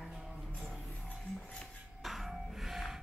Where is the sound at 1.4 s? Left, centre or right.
Left.